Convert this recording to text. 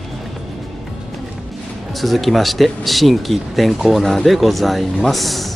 続きまして心機一転コーナーでございます。